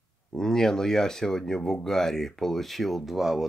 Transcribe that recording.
Не, ну я сегодня в угаре получил два вот.